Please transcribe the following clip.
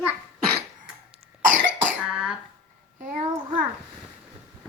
Up.